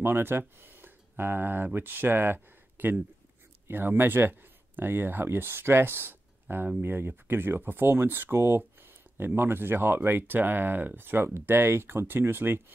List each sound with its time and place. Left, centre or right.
0.0 s speech: right